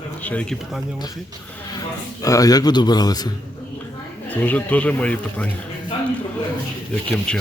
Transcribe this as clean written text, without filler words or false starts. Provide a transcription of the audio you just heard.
Ще які питання у вас є? А як ви добиралися? Тоже мої питання. Яким чином?